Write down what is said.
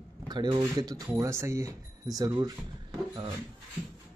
खड़े होके तो थोड़ा सा ये ज़रूर।